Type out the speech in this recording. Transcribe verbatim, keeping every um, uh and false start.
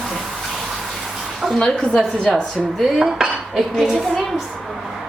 Bunları kızartacağız şimdi. Ekmeğimiz Peçete verir misin bana?